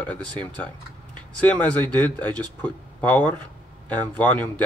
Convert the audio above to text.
At the same time. Same as I did, I just put power and volume.